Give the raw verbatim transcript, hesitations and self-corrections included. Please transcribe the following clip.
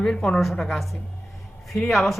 বিল পনেরোশো টাকা আছে। ফ্রি আবাসন।